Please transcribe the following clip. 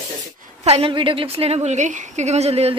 Final video clips लेना भूल गई क्योंकि मैं जल्दी जल्दी।